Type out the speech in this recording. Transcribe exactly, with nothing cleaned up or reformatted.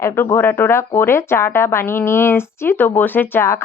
একটু ঘোরাটোরা করে চাটা বানিয়ে নিয়ে এসেছি। তো বসে চা।